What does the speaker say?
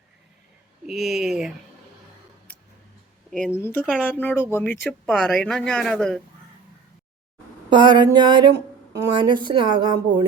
ഈ എന്ത് കളറിനോട് ഉപമിച്ച് പറയണം ഞാനത്? പറഞ്ഞാലും മനസ്സിലാകാൻ പോണില്ല.